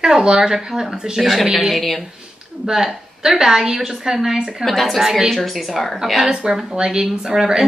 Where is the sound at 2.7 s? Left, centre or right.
Centre.